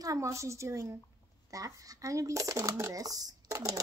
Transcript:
Time while she's doing that, I'm going to be spinning this.